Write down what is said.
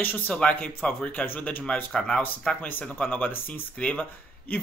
Deixa o seu like aí, por favor, que ajuda demais o canal. Se tá conhecendo o canal agora, se inscreva. E